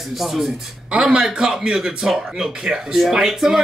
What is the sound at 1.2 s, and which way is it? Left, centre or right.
Speech, centre.